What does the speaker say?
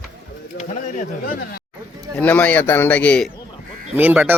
என்னம்மா ஐயா தான் இன்றைக்கு மீன் பட்ட?